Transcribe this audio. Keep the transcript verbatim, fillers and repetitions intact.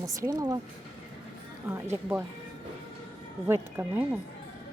Муслінова, а, якби вид тканини.